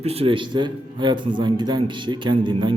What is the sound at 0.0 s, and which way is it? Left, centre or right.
A man's voice, right.